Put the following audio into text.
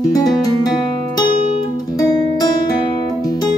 (no speech)